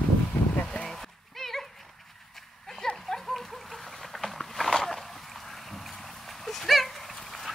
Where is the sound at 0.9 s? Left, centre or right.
Centre.